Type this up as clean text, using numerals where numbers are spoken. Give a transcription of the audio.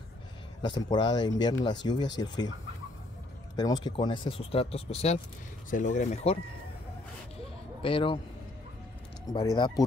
La temporada de invierno, las lluvias y el frío. Esperemos que con este sustrato especial se logre mejor. Pero variedad pura.